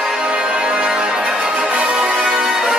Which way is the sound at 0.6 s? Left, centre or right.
Right.